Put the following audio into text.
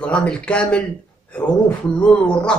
الإدغام الكامل حروف النون والراء.